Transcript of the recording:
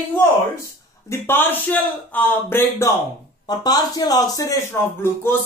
Involves the partial breakdown or partial oxidation of glucose.